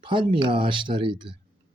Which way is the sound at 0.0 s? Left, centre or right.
Right.